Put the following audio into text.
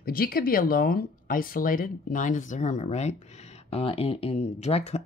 But you could be alone, isolated. 9 is the Hermit, right? In direct